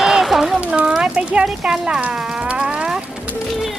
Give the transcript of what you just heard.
สองหนุ่มน้อยไปเที่ยวด้วยกันเหรอ?